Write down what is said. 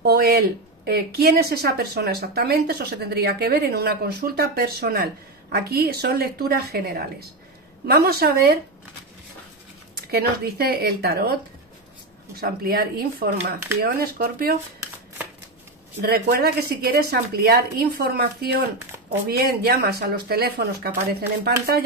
O quién es esa persona exactamente, eso se tendría que ver en una consulta personal. Aquí son lecturas generales. Vamos a ver qué nos dice el tarot. Vamos a ampliar información, Escorpio. Recuerda que si quieres ampliar información o bien llamas a los teléfonos que aparecen en pantalla.